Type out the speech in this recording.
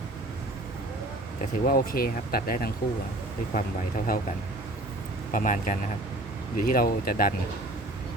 แต่ถือว่าโอเคครับ ตัดได้ทั้งคู่ด้วยความไวเท่าๆกัน ประมาณกันนะครับ อยู่ที่เราจะดัน